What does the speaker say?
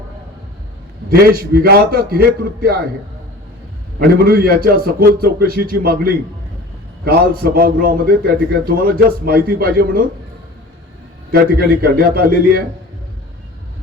देश विघातक हे कृत्य आहे आणि म्हणून याच्या सखोल चौकशीची मागणी काल सभागृहामध्ये त्या ठिकाणी, तुम्हाला जस्ट माहिती पाहिजे म्हणून, त्या ठिकाणी करण्यात आलेली आहे.